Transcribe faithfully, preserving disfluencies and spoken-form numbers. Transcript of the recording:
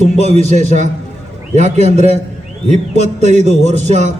ತುಂಬ ವಿಶೇಷ. ಯಾಕೆ ಅಂದರೆ ಇಪ್ಪತ್ತೈದು ವರ್ಷ.